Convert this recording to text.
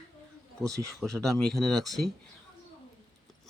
25 পয়সাটা আমি এখানে রাখছি।